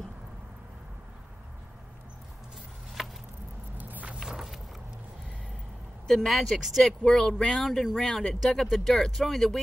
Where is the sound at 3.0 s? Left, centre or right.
Centre.